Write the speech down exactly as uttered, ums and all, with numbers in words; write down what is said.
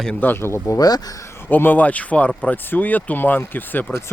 Даже лобове. Омивач фар працює, туманки, все працює.